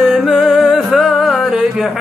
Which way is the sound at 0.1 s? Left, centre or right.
Centre.